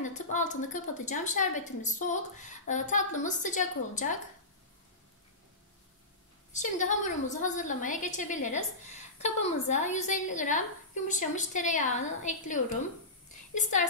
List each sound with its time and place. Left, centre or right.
0.0 s a woman's voice: left
6.5 s a woman's voice: centre